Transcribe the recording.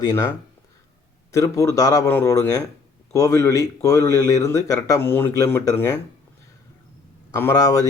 பார்த்தீங்கன்னா திருப்பூர் தாராபுரம் ரோடுங்க. கோவில்வழியிலிருந்து கரெக்டாக 3 கிலோமீட்டருங்க. அமராவதி.